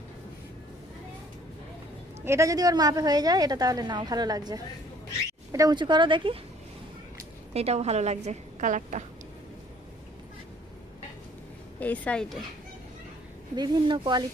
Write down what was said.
এটা যদি ওর মাপে হয়ে যায় এটা তাহলে নাও, ভালো লাগছে। এটা উঁচু করো দেখি, এটাও ভালো লাগছে কালারটা। এই সাইডে বিভিন্ন কোয়ালিটি।